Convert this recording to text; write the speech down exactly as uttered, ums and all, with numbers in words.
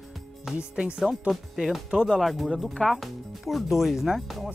de extensão, todo, pegando toda a largura do carro por dois, né? Então